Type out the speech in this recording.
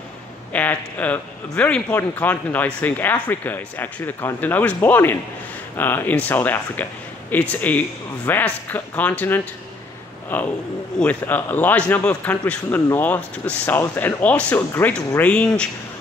At a very important continent, I think Africa is actually the continent I was born in, in South Africa. It's a vast continent with a large number of countries from the north to the south, and also a great range